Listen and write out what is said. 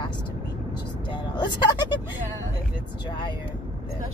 To be just dead all the time. Yeah. If it's drier. Then.